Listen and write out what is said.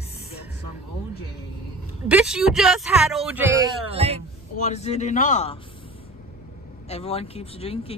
Get some OJ. Bitch, you just had OJ. Like, what is it enough? Everyone keeps drinking.